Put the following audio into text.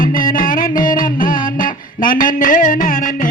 நானே நன்னா நன்னே நானே.